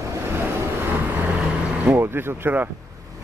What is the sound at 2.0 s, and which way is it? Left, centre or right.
Speech, right.